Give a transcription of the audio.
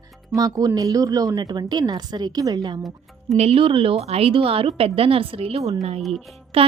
మాకు నెల్లూరులో ఉన్నటువంటి నర్సరీకి వెళ్ళాము. నెల్లూరులో 5-6 పెద్ద నర్సరీలు ఉన్నాయి. కానీ